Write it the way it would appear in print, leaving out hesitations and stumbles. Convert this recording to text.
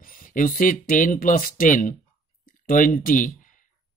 You see, 10 plus 10, 20.